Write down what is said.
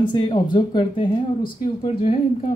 से ऑब्जर्व करते हैं और उसके ऊपर जो है इनका।